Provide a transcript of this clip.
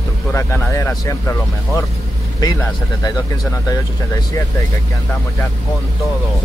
Estructura ganadera siempre lo mejor. Pila 72 15 98 87, que aquí andamos ya con todo.